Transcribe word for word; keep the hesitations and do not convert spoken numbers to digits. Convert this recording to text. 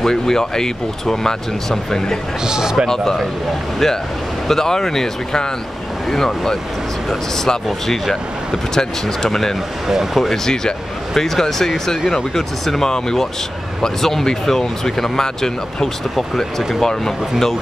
We, we are able to imagine something to suspend other. That failure. Yeah, but the irony is we can't, you know, like Slavoj Žižek, the pretension's coming in, yeah. I'm quoting Žižek, but he's got to say, so, you know, we go to the cinema and we watch like zombie films, we can imagine a post-apocalyptic environment with no